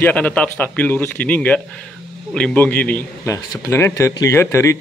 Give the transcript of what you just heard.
Dia akan tetap stabil lurus gini, enggak limbung gini. Nah, sebenarnya lihat dari